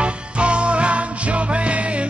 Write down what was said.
Oranžovej.